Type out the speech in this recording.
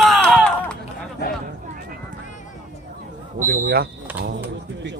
5대5야? 아.